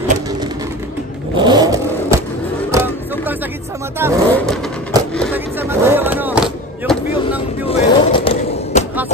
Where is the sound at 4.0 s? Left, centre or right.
Centre.